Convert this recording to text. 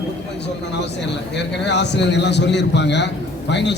புத்துமதி சொல்லணும்னு அவசியம் இல்லை. ஏற்கனவே ஆசிரியர்கள் எல்லாம் சொல்லியிருப்பாங்க. ஃபைனல்.